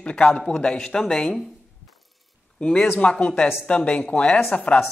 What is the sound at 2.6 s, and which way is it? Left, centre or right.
Speech, centre.